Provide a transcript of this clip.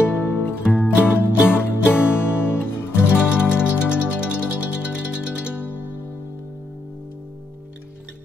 (no speech)